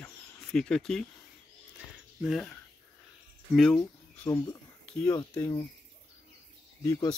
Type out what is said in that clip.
Fica aqui, né? Meu aqui, ó, tem um bico.